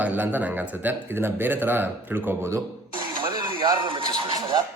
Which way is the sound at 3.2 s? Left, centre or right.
Right.